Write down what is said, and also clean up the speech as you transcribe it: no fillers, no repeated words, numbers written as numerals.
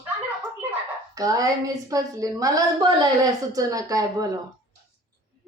काय मीच फसले, मलाच बोलायला सुचना काय बोलाव.